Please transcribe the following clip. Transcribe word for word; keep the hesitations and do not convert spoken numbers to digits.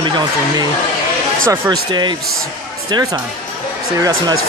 Be going through me. It's our first day. It's, it's dinner time. See, we got some nice.